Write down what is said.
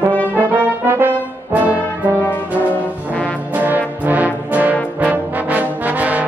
(no speech)